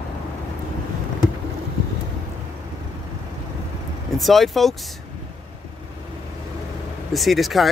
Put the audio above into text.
Inside, folks, you see this car